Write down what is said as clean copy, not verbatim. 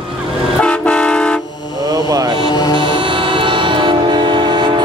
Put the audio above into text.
Oh my.